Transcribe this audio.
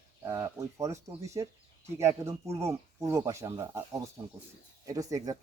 ওই ফরেস্ট অফিসের ঠিক একদম পূর্ব পূর্ব পাশে আমরা অবস্থান করছি। এটা হচ্ছে এক্সাক্ট।